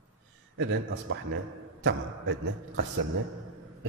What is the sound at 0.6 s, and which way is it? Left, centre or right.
A man's voice, right.